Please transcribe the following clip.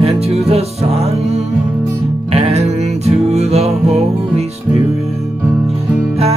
And to the Son, and to the Holy Spirit.